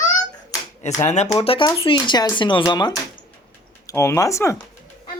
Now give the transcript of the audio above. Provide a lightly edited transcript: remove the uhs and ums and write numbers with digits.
E sen de portakal suyu içersin o zaman. Olmaz mı?